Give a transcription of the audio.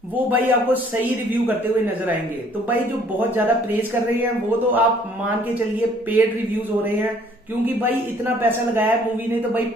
वो भाई आपको सही रिव्यू करते हुए नजर आएंगे। तो भाई जो बहुत ज्यादा प्रेज कर रहे हैं वो तो आप मान के चलिए पेड रिव्यूज हो रहे हैं, क्योंकि भाई इतना पैसा लगाया है मूवी ने तो भाई।